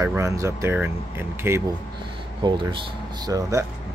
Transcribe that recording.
Runs up there and cable holders. So that